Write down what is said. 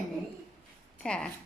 ค่ะ